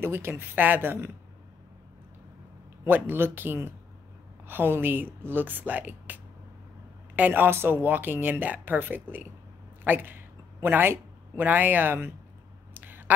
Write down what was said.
That we can fathom what looking holy looks like, and also walking in that perfectly. Like when I